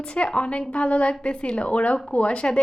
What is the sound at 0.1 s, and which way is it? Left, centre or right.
A woman's voice, left.